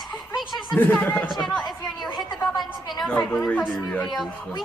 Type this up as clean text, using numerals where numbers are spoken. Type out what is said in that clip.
Make sure to subscribe to our channel if you're new. Hit the bell button to be notified when we post a new video. We